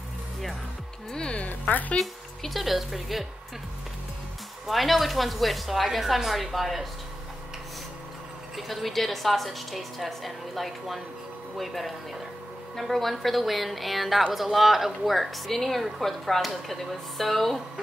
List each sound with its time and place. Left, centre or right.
1.3 s speech: left
2.0 s a woman's voice: centre
4.6 s a woman's voice: centre
8.5 s a woman's voice: centre